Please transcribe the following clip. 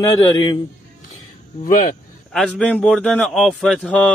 نداریم و از بین بردن آفت‌ها.